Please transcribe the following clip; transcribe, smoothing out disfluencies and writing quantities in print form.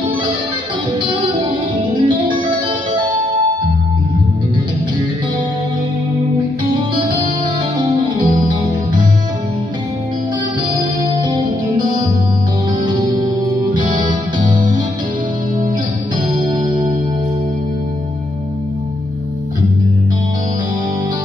(no speech)